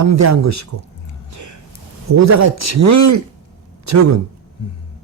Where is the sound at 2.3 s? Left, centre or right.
Right.